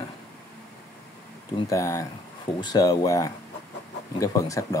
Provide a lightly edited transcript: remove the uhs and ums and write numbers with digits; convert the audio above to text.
Chúng ta phủ sơ qua những cái phần sắc độ.